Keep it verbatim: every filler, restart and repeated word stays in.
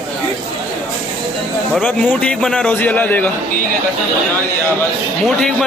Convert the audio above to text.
और बात मुंह ठीक बना, रोजी अल्लाह देगा। ठीक है, कसम बना लिया बस। मुंह ठीक बना।